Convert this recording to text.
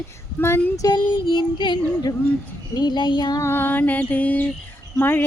மஞ்சள் என்றென்றும் நிலையானது. மழை.